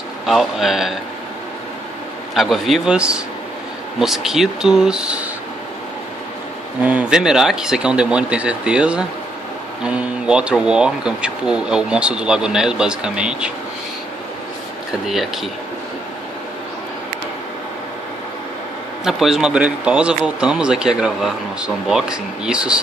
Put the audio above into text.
Água-vivas, mosquitos, um Vemerak, isso aqui é um demônio, tenho certeza. Um Waterworm, que é um tipo, é o monstro do Lago Ness, basicamente. Cadê aqui? Após uma breve pausa, voltamos aqui a gravar nosso unboxing. E isso